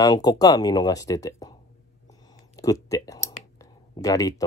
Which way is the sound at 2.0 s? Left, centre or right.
Centre.